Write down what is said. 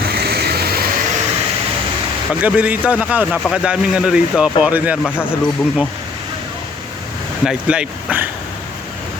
Paggabi rito, nakaw, napakadaming ano rito, foreigner, masasalubong mo. Nightlife.